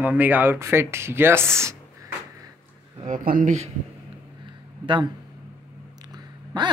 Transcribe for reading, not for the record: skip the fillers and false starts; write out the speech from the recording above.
Mummy का outfit, yes अपन भी एकदम।